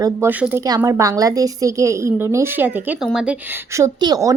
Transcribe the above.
ভারতবর্ষ থেকে, আমার বাংলাদেশ থেকে, ইন্দোনেশিয়া থেকে তোমাদের সত্যি।